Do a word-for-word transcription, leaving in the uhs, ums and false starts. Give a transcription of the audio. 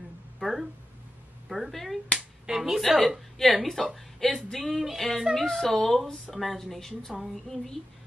Bur Burberry? And Miso. Yeah, Miso. It's Dean and Miso's Imagination Song M V.